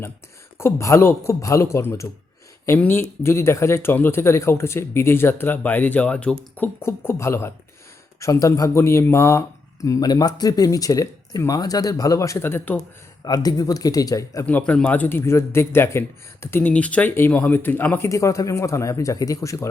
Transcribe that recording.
না। খুব ভালো, খুব ভালো কর্মযোগ। এমনি যদি দেখা যায় চন্দ্র থেকে রেখা উঠেছে, বিদেশ যাত্রা, বাইরে যাওয়া যোগ খুব খুব খুব ভালো হাত। সন্তান ভাগ্য নিয়ে মা মানে মাতৃপ্রেমী ছেলে, মা যাদের ভালোবাসে তাদের তো আর্ধেক বিপদ কেটে যায়। এবং আপনার মা যদি ভিডিও দেখেন তো তিনি নিশ্চয়ই এই মহামৃত্যু আমাকে দিয়ে করাতে হবে এমন কথা নয়, আপনি যাকে দিয়ে খুশি করান।